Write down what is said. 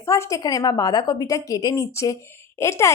First এখানে মা বাঁধাকপিটা কেটে নিচ্ছে। এটা।